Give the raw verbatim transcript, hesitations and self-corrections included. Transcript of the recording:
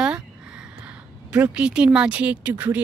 প্রকৃতির মাঝে একটু ঘুরে।